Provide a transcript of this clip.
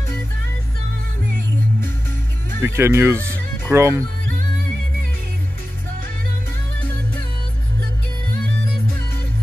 You can use Chrome.